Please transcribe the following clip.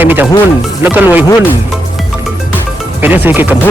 มีแต่หุ้น แล้วก็รวยหุ้น เป็นหนังสือเกี่ยวกับหุ้น